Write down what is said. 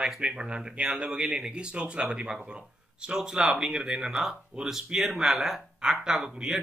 Explain பண்ணலாம்னு இருக்கேன். அந்த வகையில் இன்னைக்கு ஸ்டோக்ஸ் லா பத்தி பார்க்க போறோம். ஸ்டோக்ஸ் லா அப்படிங்கிறது என்னன்னா, ஒரு ஸ்பியர் மேல ஆக்ட் ஆகக்கூடிய